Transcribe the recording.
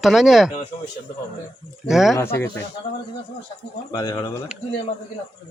Nai ne? Hé?